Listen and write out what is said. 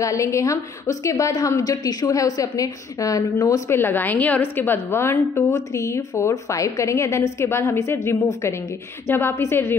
लेंगे हम। उसके बाद हम जो टिश्यू है उसे अपने नोज़ पे लगाएंगे और उसके बाद 1 2 3 4 5 करेंगे। Then उसके बाद हम इसे रिमूव करेंगे। जब आप इसे